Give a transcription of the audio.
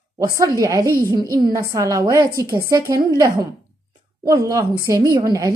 وصل عليهم إن صلواتك سكن لهم والله سميع عليم.